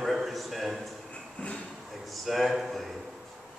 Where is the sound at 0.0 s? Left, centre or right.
Centre.